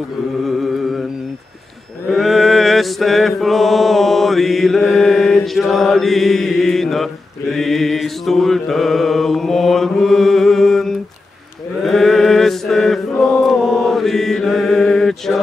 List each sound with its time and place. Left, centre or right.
0.5 s music: centre
2.0 s mantra: centre
11.8 s chant: centre
13.4 s mantra: centre